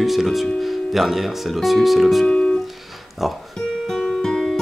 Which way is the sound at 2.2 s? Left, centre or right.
Centre.